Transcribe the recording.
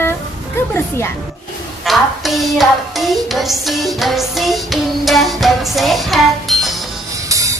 Kebersihan. Rapi, rapi, bersih, bersih, indah dan sehat.